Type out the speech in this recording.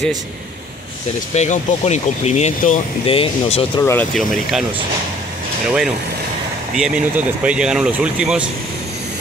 Se les pega un poco el incumplimiento de nosotros los latinoamericanos. Pero bueno, 10 minutos después llegaron los últimos.